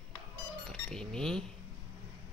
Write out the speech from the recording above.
Seperti ini.